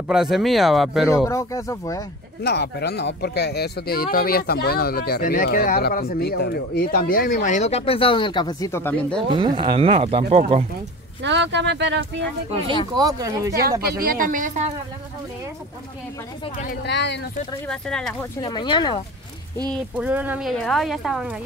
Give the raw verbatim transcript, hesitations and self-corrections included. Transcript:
Para semilla, va, pero... Sí, yo creo que eso fue. No, pero no, porque esos de ahí todavía están buenos, los de arriba. Tenía que dejar para semilla, Julio. Y también me imagino que has pensado en el cafecito también de él. No, no, tampoco. No, cama, pero fíjate que con cinco ocres suficiente para aquel día también estaban hablando sobre eso, porque parece que la entrada de nosotros iba a ser a las ocho de la mañana, ¿va? Y Pululo no había llegado, ya estaban ahí.